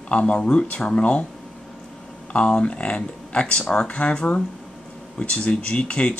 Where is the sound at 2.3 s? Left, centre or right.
Left.